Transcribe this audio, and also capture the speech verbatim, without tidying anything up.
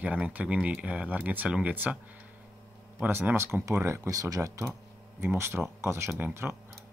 Chiaramente, quindi eh, larghezza e lunghezza. Ora, se andiamo a scomporre questo oggetto, vi mostro cosa c'è dentro.